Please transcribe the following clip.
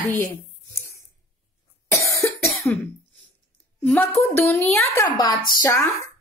मकुदुनिया का बादशाह।